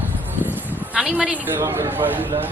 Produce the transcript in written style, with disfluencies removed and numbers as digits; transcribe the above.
அன்னைக்கு மாதிரி.